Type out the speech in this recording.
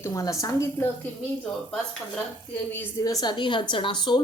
तुम्हाला सांगितलं की मी जवळपास 15 ते 20 दिवस आधी हा चणा सोलून.